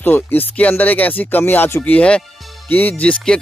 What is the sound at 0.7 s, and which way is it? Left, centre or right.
Music, left.